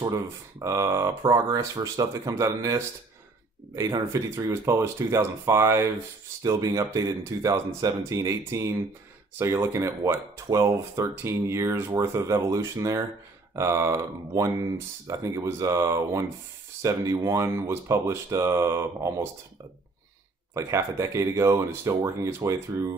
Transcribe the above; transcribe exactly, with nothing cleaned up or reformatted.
Sort of uh, progress for stuff that comes out of NIST. eight hundred fifty-three was published two thousand five, still being updated in two thousand seventeen, eighteen. So you're looking at what, twelve, thirteen years worth of evolution there. Uh, one, I think it was uh, one seventy-one was published uh, almost like half a decade ago and is still working its way through.